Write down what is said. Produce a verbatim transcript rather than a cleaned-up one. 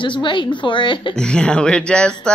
Just waiting for it. Yeah, we're just.